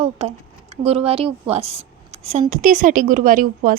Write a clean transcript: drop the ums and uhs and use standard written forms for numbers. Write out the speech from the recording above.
उपाय: गुरुवारी उपवास. संततीसाठी गुरुवारी उपवास.